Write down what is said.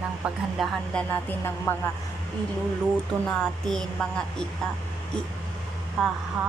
Ng paghanda-handa natin ng mga iluluto natin, mga.